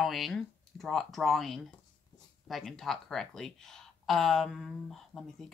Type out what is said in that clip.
Drawing, if I can talk correctly. Let me think.